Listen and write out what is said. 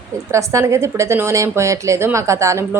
ప్రస్తుతానికైతే ఇప్పుడైతే నూనె ఏం పోయట్లేదు. మాకు ఆ తాలింపులో.